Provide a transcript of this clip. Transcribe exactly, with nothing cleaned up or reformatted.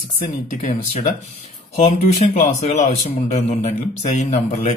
Physics, NEET കെമിസ്ട്രിയുടെ home tuition ക്ലാസ്സുകൾ ആവശ്യമുണ്ട് എന്നുണ്ടെങ്കിലും സെയിം നമ്പറിലേക്ക്.